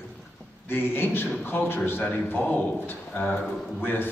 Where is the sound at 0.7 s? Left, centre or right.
Left.